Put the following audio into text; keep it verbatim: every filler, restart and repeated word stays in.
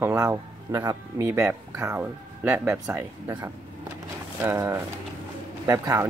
ของเรานะครับ มีแบบขาวและแบบใสนะครับ แบบขาว